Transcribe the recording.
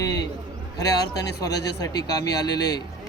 खऱ्या अर्थाने स्वराज्यासाठी कामी आलेले.